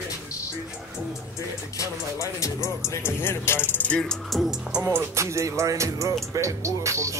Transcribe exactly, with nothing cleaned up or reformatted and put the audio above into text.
Bitch, ooh, they at the counter like lining it up, nigga, anybody get it. Ooh, I'm on a P J lining it up, backwood from the.